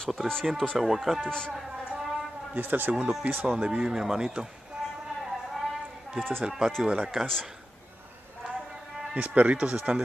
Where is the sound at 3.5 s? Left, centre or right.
Centre.